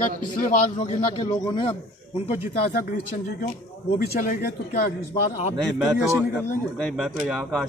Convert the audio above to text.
पिछले बार नगीना के लोगों ने उनको जिताया था गिरीश चंद्र जी को, वो भी चले गए, तो क्या इस बार आप नहीं, मैं तो नहीं कर लेंगे? नहीं, मैं तो यहाँ का।